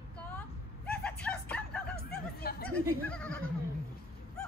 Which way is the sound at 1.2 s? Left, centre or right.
Centre.